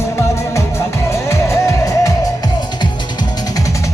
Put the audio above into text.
말을 못하고.